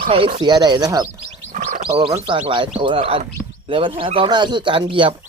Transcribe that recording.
ไข่เสียได้นะครับ เพราะว่ามันฟักหลายตัวนะครับ และปัญหาต่อมาคือการเหยียบ